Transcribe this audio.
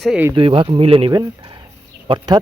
এই দুই ভাগ মিলে নেবেন, অর্থাৎ।